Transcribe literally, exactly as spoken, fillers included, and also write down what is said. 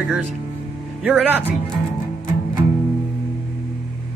Triggers. You're a Nazi.